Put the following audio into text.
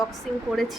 Boxing করেছি।